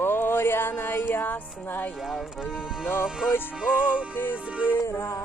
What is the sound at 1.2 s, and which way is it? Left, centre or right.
Music, left.